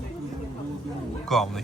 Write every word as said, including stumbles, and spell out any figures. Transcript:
Кавник.